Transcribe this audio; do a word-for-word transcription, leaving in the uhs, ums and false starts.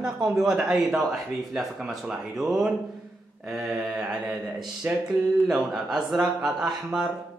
نقوم بوضع أي ضوء أحبابي في الله، فكما تلاحظون آه على هذا الشكل، اللون الأزرق، الأحمر.